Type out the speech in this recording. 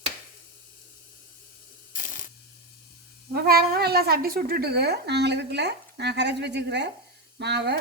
இப்போ பாருங்க, நல்லா சட்டி சுட்டுட்டுது. நாங்கள் இதுக்குள்ள நான் கரைச்சி வச்சுக்கிற மாவை.